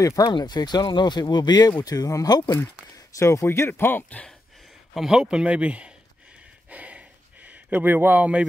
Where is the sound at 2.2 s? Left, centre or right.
Left.